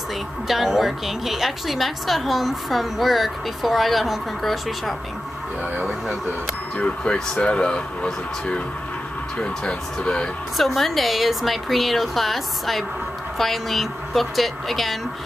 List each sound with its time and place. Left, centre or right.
0.5 s a woman's voice: centre
6.8 s speech: centre
10.6 s a woman's voice: centre